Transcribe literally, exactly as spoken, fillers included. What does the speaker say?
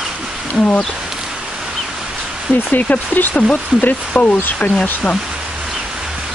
Вот. Если их обстричь, то будут смотреться получше, конечно.